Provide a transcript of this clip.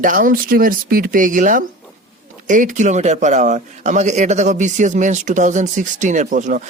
Down স্ট্রিমের speed পেয়ে গেলাম 8 kilometre per hour. আমাকে এটা দেখো, বিসিএস মেন্স 2016-এর প্রশ্ন।